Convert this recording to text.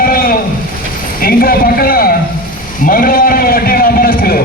ఇంకో పక్కన మంగళవారం వడ్డీ వ్యాపారస్తులు.